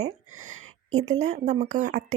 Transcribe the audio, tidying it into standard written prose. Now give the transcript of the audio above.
ഇതിൽ നമുക്ക്.